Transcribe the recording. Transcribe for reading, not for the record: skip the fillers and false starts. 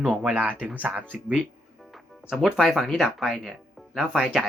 หน่วงเวลาถึง 30 วิ สมมติไฟฝั่งนี้ดับไปเนี่ย แล้วไฟจ่าย